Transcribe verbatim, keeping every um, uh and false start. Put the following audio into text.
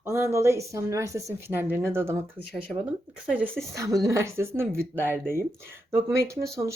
Ondan dolayı İstanbul Üniversitesi'nin finallerine de adam akıllı çalışamadım. Kısacası İstanbul Üniversitesi'nde bütlerdeyim. Lokma Hekim'in sonuç